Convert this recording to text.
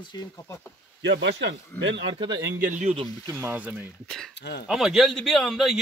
Şeyini kapat. Ya başkan, ben arkada engelliyordum bütün malzemeyi. Ama geldi bir anda.